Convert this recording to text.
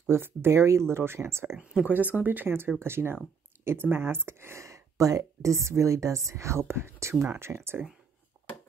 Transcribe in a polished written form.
With very little transfer. Of course, it's going to be transfer because, you know, it's a mask, but this really does help to not transfer.